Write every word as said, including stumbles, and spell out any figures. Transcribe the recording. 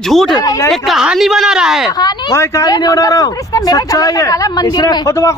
झूठ एक कहानी बना रहा है। कोई कहानी नहीं बना रहा हूँ, सच्चाई है। इसने खुद।